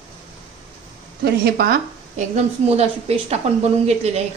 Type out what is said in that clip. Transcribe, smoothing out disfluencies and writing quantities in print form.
तर हे पहा, एकदम स्मूथ अशी पेस्ट आपण बनवून घेतलेली आहे.